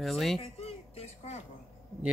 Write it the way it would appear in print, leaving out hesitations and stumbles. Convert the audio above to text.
Really?